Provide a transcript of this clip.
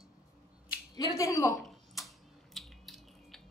Limutin mo.